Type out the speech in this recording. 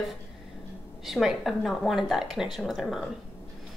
She might have not wanted that connection with her mom.